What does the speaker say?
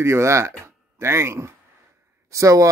Video of that. Dang. So,